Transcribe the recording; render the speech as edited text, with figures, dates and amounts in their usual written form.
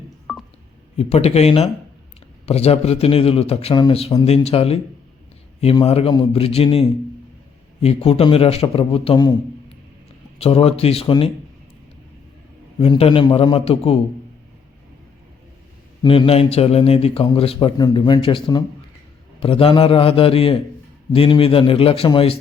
ఇప్పటికైనా ప్రజాప్రతినిధులు తక్షణమే స్పందించాలి. ఈ మార్గము బ్రిడ్జిని ఈ కూటమి రాష్ట్ర ప్రభుత్వము చొరవ తీసుకొని వెంటనే మరమ్మతుకు నిర్ణయించాలనేది కాంగ్రెస్ పార్టీ నుండి డిమాండ్ చేస్తున్నాం. ప్రధాన రహదారియే దీని మీద నిర్లక్ష్యం వహిస్తే.